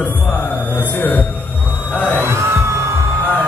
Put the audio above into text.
Five. Let's hear it. Hey.